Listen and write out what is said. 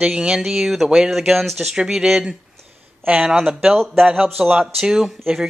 Digging into you, the weight of the gun's distributed, and on the belt, that helps a lot too. If you're